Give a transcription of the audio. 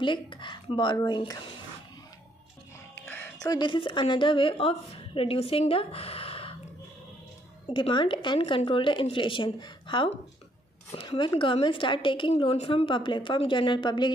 Borrowing. So this is another way of reducing the demand and control the inflation. How? When government start taking loan from public, from general public.